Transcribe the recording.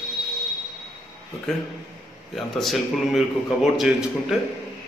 Okay, అంత సెల్ఫ్లు మీకు cupboard చేయించుకుంటే.